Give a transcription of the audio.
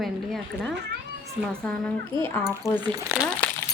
అండి అక్కడ శ్మశానంకి ఆపోజిట్గా.